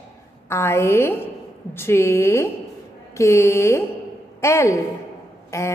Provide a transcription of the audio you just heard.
I, J, K, L,